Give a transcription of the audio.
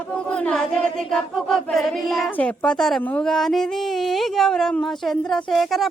కప్పుకున్న జగతి cup కొబ్బరి బిల్ల. చెప్పతరముగానిది గౌరమ్మ చంద్రశేఖర.